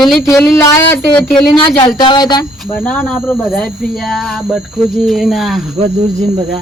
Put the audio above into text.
થેલી થેલી લાયા તે થેલી ના ચાલતા હોય તાન. બનાવો ને, આપડે બધા પિયા, બટકુજી ના બદુરજી ને બધા.